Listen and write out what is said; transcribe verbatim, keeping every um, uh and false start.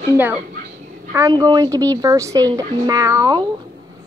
No. I'm going to be versing Mal.